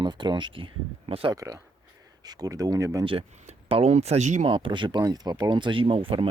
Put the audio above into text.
W krążki. Masakra. Kurde, u mnie będzie paląca zima, proszę Państwa, paląca zima u farmera.